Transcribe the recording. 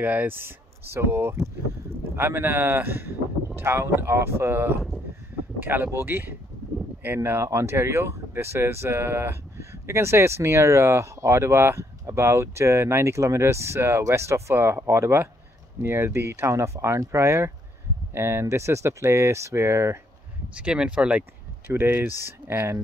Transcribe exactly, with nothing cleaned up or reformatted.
Guys, so I'm in a town of uh, Calabogie in uh, Ontario. This is, uh, you can say it's near uh, Ottawa, about uh, ninety kilometers uh, west of uh, Ottawa, near the town of Arnprior. And this is the place where she came in for like two days and.